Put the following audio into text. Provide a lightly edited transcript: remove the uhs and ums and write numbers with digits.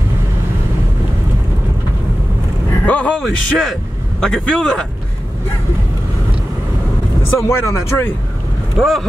Oh, holy shit! I can feel that! There's something white on that tree. Oh!